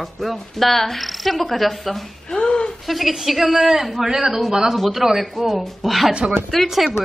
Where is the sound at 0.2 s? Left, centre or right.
Centre.